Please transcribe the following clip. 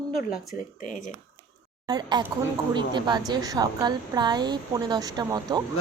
সুন্দর লাগছে দেখতে। এই যে। আর এখন ঘড়িতে বাজে সকাল প্রায় 9:45 মতো।